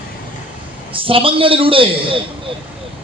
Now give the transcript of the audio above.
ശ്രമങ്ങളിലൂടെ.